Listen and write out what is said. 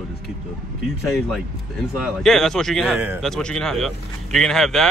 Just keep the. Can you change like the inside? Like this? Yeah, That's what you're gonna have. That's what you're gonna have. Yeah. You're gonna have that.